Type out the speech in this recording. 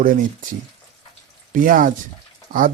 করে নিচ্ছি। পেঁয়াজ।